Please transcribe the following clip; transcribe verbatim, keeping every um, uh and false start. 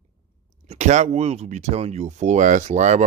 Katt Williams will be telling you a full-ass lie about